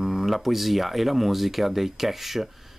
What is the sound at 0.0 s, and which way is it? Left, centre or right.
Speech, centre.